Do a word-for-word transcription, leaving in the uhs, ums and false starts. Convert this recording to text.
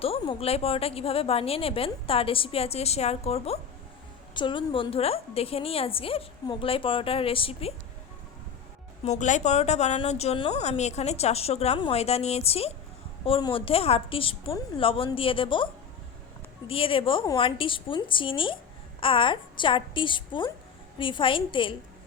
তো মোগলাই পরোটা কিভাবে বানিয়ে নেবেন তার রেসিপি আজকে শেয়ার করব। চলুন বন্ধুরা, দেখে নিই আজকের মোগলাই পরোটার রেসিপি। মোগলাই পরোটা বানানোর জন্য আমি এখানে চারশো গ্রাম ময়দা নিয়েছি। ওর মধ্যে হাফ টিস্পুন লবণ দিয়ে দেব, দিয়ে দেব ওয়ান টিস্পুন চিনি আর চার স্পুন রিফাইন তেল।